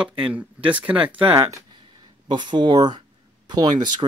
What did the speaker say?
And disconnect that before pulling the screen.